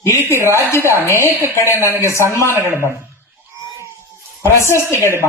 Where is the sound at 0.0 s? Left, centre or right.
Left.